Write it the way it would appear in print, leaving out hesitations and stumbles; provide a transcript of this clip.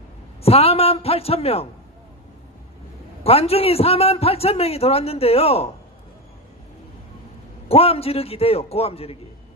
4만 8천 명. 관중이 4만 8천 명이 들어왔는데요. 고함 지르기 돼요. 고함 지르기.